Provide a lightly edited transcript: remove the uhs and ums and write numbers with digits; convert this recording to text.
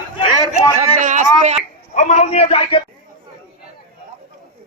এরপরে মাল নিয়ে যায়।